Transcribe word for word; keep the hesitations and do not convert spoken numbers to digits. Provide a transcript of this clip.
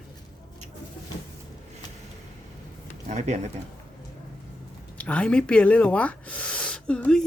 อ่ะไม่เปลี่ยนไม่เปลี่ยน ไอ้ไม่เปลี่ยนเลยเหรอวะเอ้ย